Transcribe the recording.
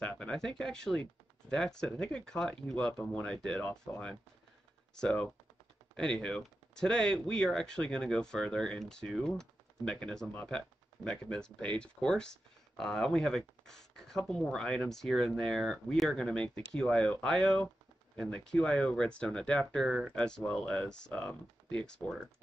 Happened. I think actually that's it. I think I caught you up on what I did offline. So, anywho, today we are actually going to go further into the Mekanism modpack, Mekanism page, of course. I only have a couple more items here and there. We are going to make the QIO IO and the QIO redstone adapter, as well as the exporter.